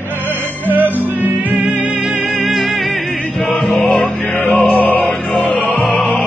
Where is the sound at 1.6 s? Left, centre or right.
Right.